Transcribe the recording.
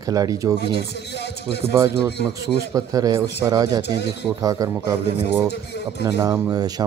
खिलाड़ी जो भी हैं। उसके बाद जो एक मखसूस पत्थर है उस पर आ जाते हैं, जिसको उठाकर मुकाबले में वो अपना नाम।